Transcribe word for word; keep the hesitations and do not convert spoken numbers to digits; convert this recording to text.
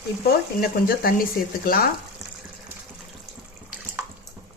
இப்போ இன்னும் கொஞ்சம் தண்ணி சேர்த்துக்கலாம்.